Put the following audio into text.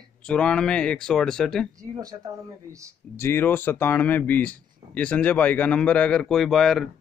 94168 09720। 09720। ये संजय भाई का नंबर है। अगर कोई बायर।